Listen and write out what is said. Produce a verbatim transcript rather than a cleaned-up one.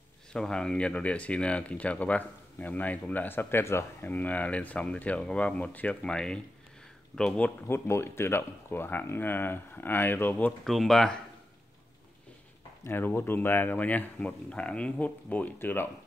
Shop hàng Nhật Nội Địa xin kính chào các bác. Ngày hôm nay cũng đã sắp Tết rồi, em lên sóng giới thiệu các bác một chiếc máy robot hút bụi tự động của hãng iRobot Roomba. iRobot Roomba các bác nhé, một hãng hút bụi tự động.